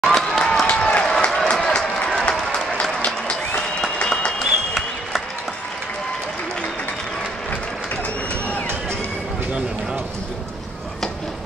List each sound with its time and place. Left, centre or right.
0.0 s a sound: centre
2.2 s applause: centre
4.4 s applause: centre